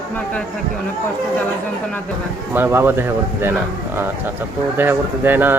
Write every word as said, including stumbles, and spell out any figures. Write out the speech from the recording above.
মাথায় থাকি, অনেক কষ্ট, জ্বালা যন্ত্রণা দেওয়া। মানে বাবা দেখা করতে দেয় না। আচ্ছা আচ্ছা, তো দেখা করতে দেয় না।